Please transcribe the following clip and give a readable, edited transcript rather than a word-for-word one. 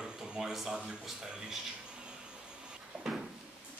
To moje zadnje postajališče.